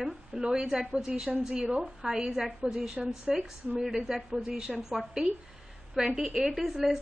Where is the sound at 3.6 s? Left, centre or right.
Right.